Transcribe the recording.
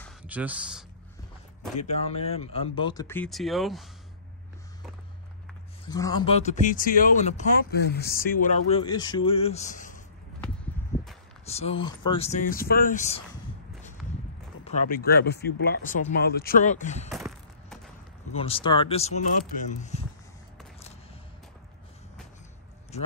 Just get down there and unbolt the PTO. I'm gonna unbolt the PTO and the pump and see what our real issue is. So first things first, I'll probably grab a few blocks off my other truck. We're gonna start this one up and